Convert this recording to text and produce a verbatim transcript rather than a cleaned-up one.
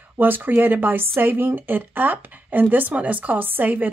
was created by Saving It Up, and this one is called Save It.